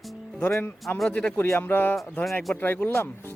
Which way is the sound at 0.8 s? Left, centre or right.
Centre.